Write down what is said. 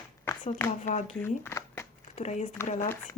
Co dla wagi, która jest w relacji.